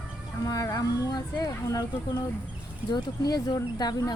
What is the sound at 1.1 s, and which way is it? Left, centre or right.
Speech, left.